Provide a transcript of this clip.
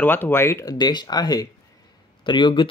सर्वात वाईट देश आहे? तर योग्य.